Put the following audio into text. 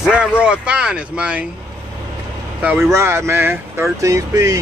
Ramrod finest, man. That's how we ride, man. 13 speed.